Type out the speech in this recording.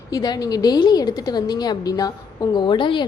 இதை நீங்கள் டெய்லி எடுத்துகிட்டு வந்தீங்க அப்படின்னா உங்கள் உடல்